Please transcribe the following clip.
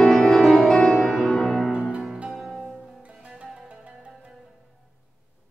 (no speech)